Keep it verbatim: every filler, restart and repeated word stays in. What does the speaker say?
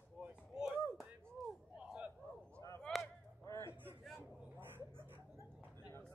Boys. Boys.